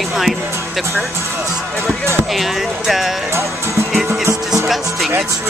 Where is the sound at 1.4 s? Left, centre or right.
Centre.